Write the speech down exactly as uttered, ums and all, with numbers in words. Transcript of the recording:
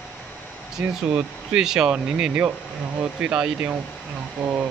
金属最小零点六，然后最大一点五，然后。